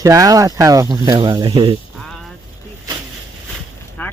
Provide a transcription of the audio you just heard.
આવા થાવા મને વાળે.